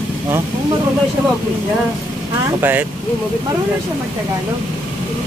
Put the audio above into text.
Oh, Kung marunong siya mag Ha? Mabait. Marunong siya magtagalog.